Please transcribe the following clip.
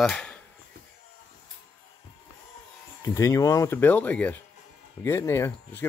Continue on with the build, I guess. We're getting there. Just